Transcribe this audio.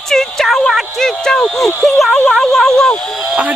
Cicau, cicau. Wow, wow, wow, wow.